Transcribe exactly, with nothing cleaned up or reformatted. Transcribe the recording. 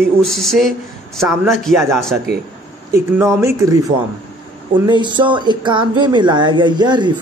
उससे सामना किया जा सके। इकोनॉमिक रिफॉर्म उन्नीस सौ इक्यानवे में लाया गया यह रिफॉर्म।